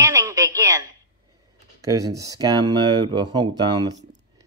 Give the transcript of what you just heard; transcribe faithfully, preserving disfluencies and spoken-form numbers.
Scanning begin. Goes into scan mode. We'll hold down the